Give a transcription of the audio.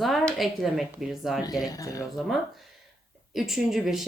Zar eklemek bir zar gerektirir o zaman. Üçüncü bir şey.